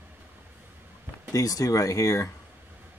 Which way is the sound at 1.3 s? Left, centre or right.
Left.